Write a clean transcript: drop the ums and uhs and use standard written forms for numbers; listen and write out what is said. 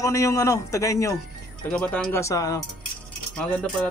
Ko na yung ano, taga inyo, taga Batangas sa ano. Maganda pala.